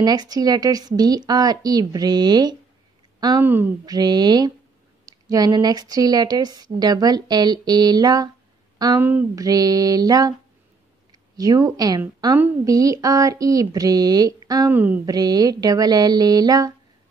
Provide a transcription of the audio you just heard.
Next three letters B R E bre, umbre. Join the next three letters double L A la, umbrella. U M B R E bre, umbre, double L A la.